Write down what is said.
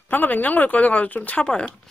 방금 냉장고에 꺼내가지고 좀 차봐요.